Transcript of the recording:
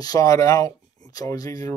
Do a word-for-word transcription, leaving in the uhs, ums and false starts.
Side out. It's always easy to